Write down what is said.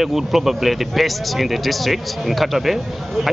Good, probably the best in the district in Nkhata Bay.